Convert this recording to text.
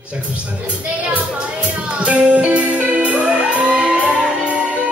시작합시다. 안 돼요, 저예요.